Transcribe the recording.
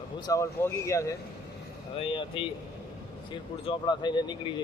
ભૂસાવલ પહોંચી ગયા છે. હવે અહીંયાથી શિરપુર ચોપડા થઈને નીકળી જઈએ.